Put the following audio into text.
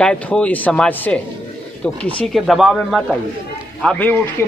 शिकायत हो इस समाज से तो किसी के दबाव में मत आइए। अभी उठ के।